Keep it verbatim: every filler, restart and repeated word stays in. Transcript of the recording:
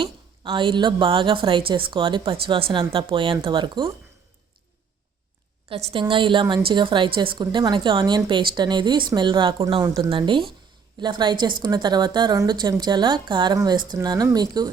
ఆయిల్లో బాగా ఫ్రై చేసుకోవాలి, పచ్చివాసన అంతా పోయేంత వరకు. ఖచ్చితంగా ఇలా మంచిగా ఫ్రై చేసుకుంటే మనకి ఆనియన్ పేస్ట్ అనేది స్మెల్ రాకుండా ఉంటుందండి. ఇలా ఫ్రై చేసుకున్న తర్వాత రెండు చెంచాల కారం వేస్తున్నాను. మీకు.